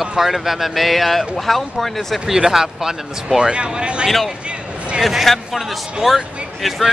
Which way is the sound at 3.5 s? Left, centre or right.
Right.